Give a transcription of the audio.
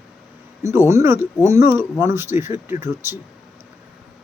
কিন্তু অন্য অন্য মানুষ তো এফেক্টেড হচ্ছে।